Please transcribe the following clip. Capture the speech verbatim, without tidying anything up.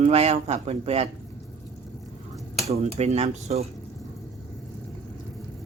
ไว้เอาค่ะเพื่อนๆ ตุ๋นเป็นน้ำซุป